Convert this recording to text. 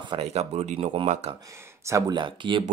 Fara i ka bolo di ɲɔgɔn ma kan, sabula k'i ye.